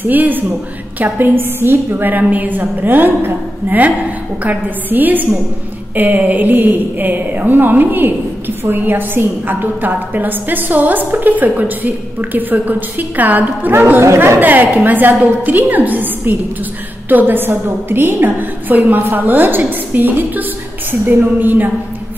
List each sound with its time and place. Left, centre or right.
0.0 s a woman's voice: right
14.0 s speech: right
14.4 s a woman's voice: right